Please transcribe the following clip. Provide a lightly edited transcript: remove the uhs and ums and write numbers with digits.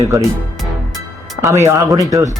করি। আমি অগণিত।